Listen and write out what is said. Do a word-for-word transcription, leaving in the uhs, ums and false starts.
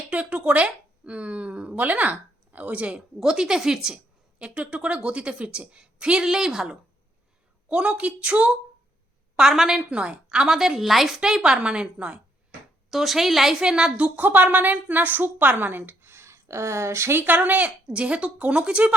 একটু একটু করে বলে না, ওই যে গতিতে ফিরছে, একটু একটু করে গতিতে ফিরছে, ফিরলেই ভালো। কোনো কিচ্ছু পার্মানেন্ট নয়, আমাদের লাইফটাই পার্মানেন্ট নয়। তো সেই লাইফে না দুঃখ পার্মানেন্ট, না সুখ পার্মানেন্ট। সেই কারণে যেহেতু কোনো কিছুই।